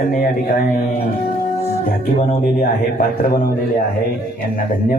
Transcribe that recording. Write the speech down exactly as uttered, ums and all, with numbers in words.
यांनी या ठिकाणी झाकी बनवलेली आहे, पात्र बनवलेले आहे, यांना धन्यवाद.